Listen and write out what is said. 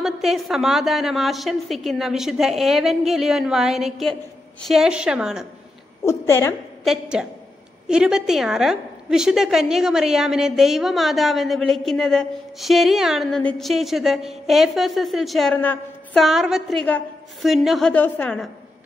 സമാധാനം ആശംസിക്കുന്ന വിശുദ്ധ ഏവൻഗേലിയോൻ വായനയ്ക്ക് ശേഷമാണ്. ഉത്തരം തെറ്റ്. 26. വിശുദ്ധ കന്യകമറിയാമിനെ ദൈവമാതാവെന്ന് വിളിക്കുന്നത് ശരിയാണെന്ന് നിശ്ചയിച്ചത് ഏഫേസസിൽ ചേർന്ന സാർവത്രിക സുന്നഹദോസാണ്.